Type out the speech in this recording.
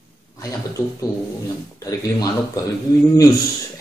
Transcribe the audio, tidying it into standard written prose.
Ayam betutu yang dari Gilimanuk Bali news.